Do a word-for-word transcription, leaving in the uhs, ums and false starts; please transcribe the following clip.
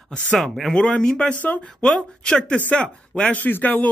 Some. And what do I mean by some? Well, check this out. Lashley's got a little